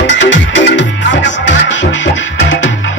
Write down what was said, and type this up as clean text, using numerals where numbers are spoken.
(no speech)